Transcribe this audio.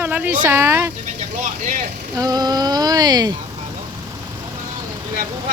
ลลิสา จะเป็นอยากรอดเด้ โอ้ย นี่แหละผู้